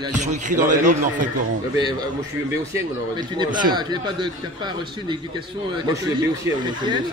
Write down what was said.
Qui sont écrits dans la Bible, en fait, Laurent. Moi, je suis un béotien, alors. Mais tu n'as pas reçu une éducation Moi, je suis un béotien.